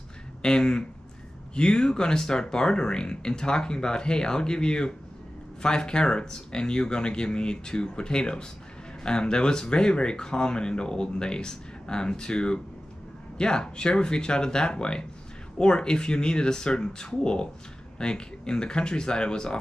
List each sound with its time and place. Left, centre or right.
0.4 s speech: left